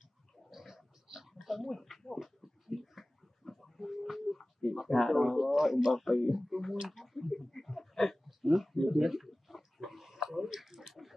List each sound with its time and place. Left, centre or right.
0.5 s pig: centre
1.7 s speech: centre
2.2 s dog: centre
8.3 s a sound: centre